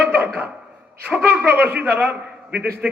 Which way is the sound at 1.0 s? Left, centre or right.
Right.